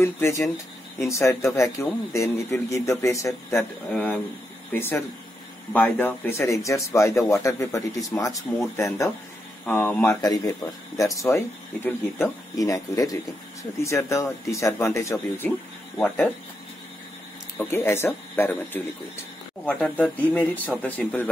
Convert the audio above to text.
Will present inside the vacuum, then it will give the pressure, that pressure by the pressure exerts by the water vapor, it is much more than the mercury vapor. That's why it will give the inaccurate reading. So these are the disadvantage of using water, okay, as a barometric liquid. What are the demerits of the simple